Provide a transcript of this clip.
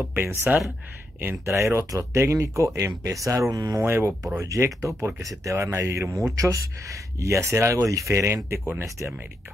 Pensar en traer otro técnico, empezar un nuevo proyecto, porque se te van a ir muchos, y hacer algo diferente con este América.